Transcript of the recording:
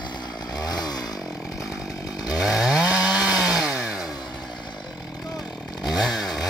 (no speech)